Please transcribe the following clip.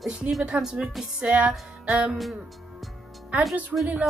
Ich liebe Tanz wirklich sehr. I just really love